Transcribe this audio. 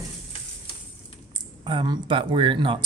But we're not